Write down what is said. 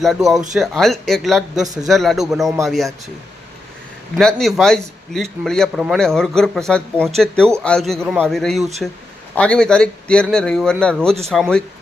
લાડુ આવશે. હાલ 1,10,000 લાડુ બનાવવામાં આવ્યા છે. જ્ઞાતિ વાઇઝ લિસ્ટ મળ્યા પ્રમાણે હર ઘર પ્રસાદ પહોંચે તેવું આયોજન કરવામાં આવી રહ્યું છે. આગામી તારીખ 13ને રવિવારના રોજ સામૂહિક.